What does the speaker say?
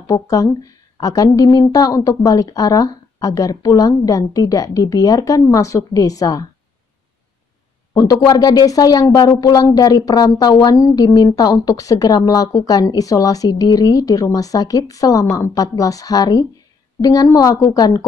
Pokang akan diminta untuk balik arah agar pulang dan tidak dibiarkan masuk desa. Untuk warga desa yang baru pulang dari perantauan diminta untuk segera melakukan isolasi diri di rumah sakit selama 14 hari dengan melakukan.